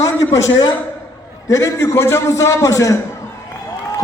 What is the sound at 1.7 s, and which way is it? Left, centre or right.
A man's voice, left.